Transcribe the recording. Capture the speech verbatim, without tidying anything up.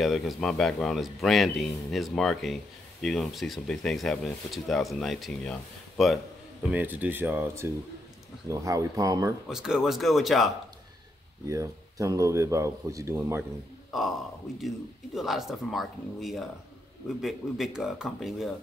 Because my background is branding and his marketing. You're gonna see some big things happening for two thousand nineteen, y'all. But let me introduce y'all to, you know, Howie Palmer. What's good? What's good with y'all? Yeah, tell me a little bit about what you do in marketing. Oh, we do we do a lot of stuff in marketing. We uh we big we big uh, company. We uh,